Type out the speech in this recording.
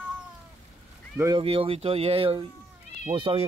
너 여기 저 얘 못 살게.